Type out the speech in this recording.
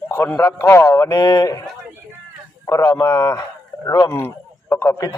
คนรักพ่อวันนี้ เรามาร่วมประกอบพิธี